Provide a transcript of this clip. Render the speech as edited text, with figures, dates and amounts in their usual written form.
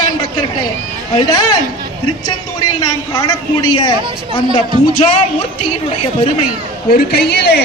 பக்தர்களே. அதுதான் திருச்செந்தூரில் நாம் காணக்கூடிய அந்த பூஜா மூர்த்தியினுடைய பெருமை. ஒரு கையிலே